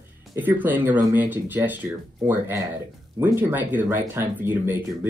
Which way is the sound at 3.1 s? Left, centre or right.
Centre.